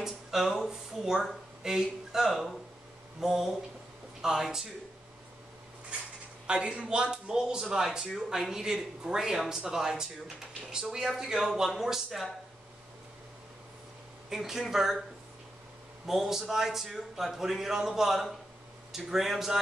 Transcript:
0.0480 mole I2. I didn't want moles of I2, I needed grams of I2. So we have to go one more step and convert moles of I2 by putting it on the bottom to grams.